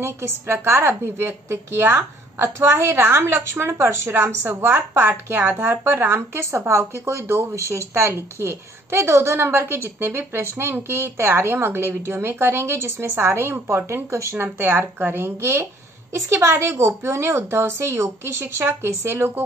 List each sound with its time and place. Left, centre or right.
0.0 s speech: right
5.4 s speech: centre
5.7 s speech: right